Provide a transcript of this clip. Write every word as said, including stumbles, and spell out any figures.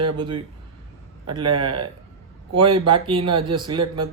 બધું. એટલે કોઈ બાકીના જે સિલેક્ટ નથી.